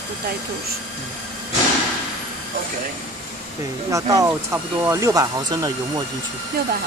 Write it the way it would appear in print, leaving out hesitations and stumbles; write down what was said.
Tutaj tusz. 对，要倒差不多600毫升的油墨进去。 600。